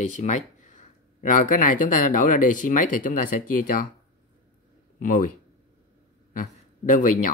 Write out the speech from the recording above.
Decimet. Rồi cái này chúng ta đổi ra decimet thì chúng ta sẽ chia cho 10. Đơn vị nhỏ.